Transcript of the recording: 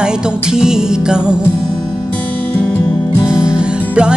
ตรงที่เก่า ปล่อย